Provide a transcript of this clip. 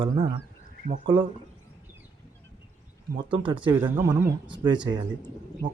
వలన మొక్కలు మొత్తం తడిచే విధంగా మనము స్ప్రే చేయాలి.